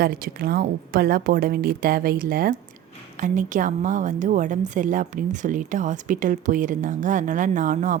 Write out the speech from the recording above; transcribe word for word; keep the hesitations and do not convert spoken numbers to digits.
கரைச்சிக்கலாம். உப்பெல்லாம் போட வேண்டிய தேவையில்லை. அன்றைக்கி அம்மா வந்து உடம்பு சரியில்லை அப்படின்னு சொல்லிட்டு ஹாஸ்பிட்டல் போயிருந்தாங்க. அதனால் நானும்.